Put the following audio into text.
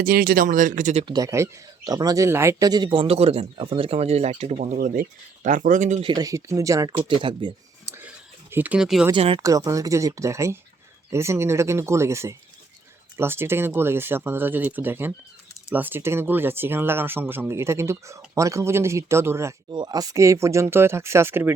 জিনিস যদি আপনাদেরকে যদি একটু দেখাই, তো আপনারা যদি লাইটটা যদি বন্ধ করে দেন, আপনাদেরকে আমরা যদি লাইটটা একটু বন্ধ করে দেই, তারপরেও কিন্তু সেটা হিট কিন্তু জেনারেট করতে থাকবে। হিট কিন্তু কীভাবে জেনারেট করে আপনাদেরকে যদি একটু দেখাই, দেখেছেন কিন্তু এটা কিন্তু গলে গেছে, প্লাস্টিকটা কিন্তু গলে গেছে। আপনারা যদি একটু দেখেন প্লাস্টিকটা কিন্তু গলে যাচ্ছে এখানে লাগানোর সঙ্গে সঙ্গে। এটা কিন্তু অনেকক্ষণ পর্যন্ত হিটটাও ধরে রাখে। তো আজকে এই পর্যন্ত থাকছে আজকের ভিডিও।